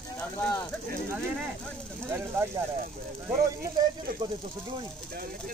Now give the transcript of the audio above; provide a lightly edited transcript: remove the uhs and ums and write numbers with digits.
शाबाश। करो इन्ने दे जो तो सगळो ही।